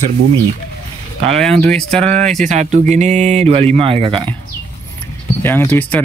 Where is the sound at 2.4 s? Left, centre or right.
Right.